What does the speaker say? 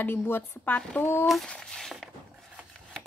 Dibuat sepatu.